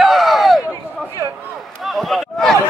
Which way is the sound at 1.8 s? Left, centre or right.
Centre.